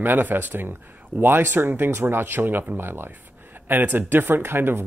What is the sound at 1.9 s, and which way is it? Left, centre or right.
Speech, right.